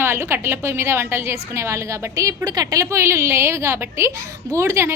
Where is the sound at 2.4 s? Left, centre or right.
Right.